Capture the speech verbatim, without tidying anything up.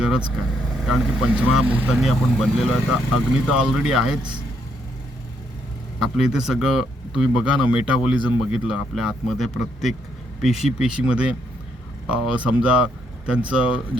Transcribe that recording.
गरज काय? कारण की पंचमहाभूतांनी आपण बनलेलो आहे, तर अग्नी तर ऑलरेडी आहेच आपल्या इथे. सगळं तुम्ही बघा ना, मेटाबॉलिझम बघितलं, आपल्या आतमध्ये प्रत्येक पेशी पेशीमध्ये समजा त्यांचं.